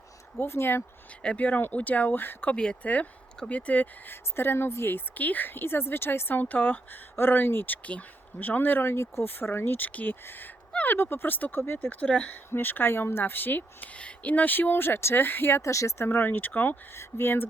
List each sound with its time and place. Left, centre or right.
0.3 s speech: left
1.2 s speech: left
2.5 s speech: centre
2.8 s speech: left
11.9 s speech: left
12.5 s speech: left
13.9 s speech: left
15.6 s speech: left
16.0 s speech: left